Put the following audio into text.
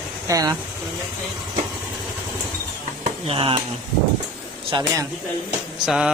Ayan ah. Yan. Sa ano yan? Sa